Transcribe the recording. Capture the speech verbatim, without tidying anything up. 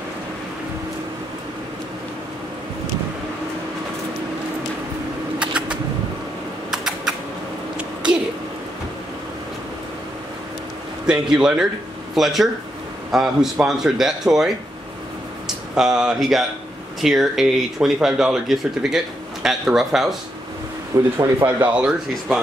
Get it. Thank you, Leonard Fletcher, uh, who sponsored that toy. Uh, he got tier a twenty-five dollar gift certificate at the Rough House. With the twenty-five dollars, he sponsored.